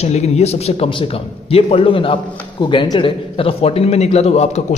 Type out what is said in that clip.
लेकिन ये सबसे कम से कम ये पढ़ लोगे ना आपको गारंटेड है, या तो 14 में निकला तो आपका।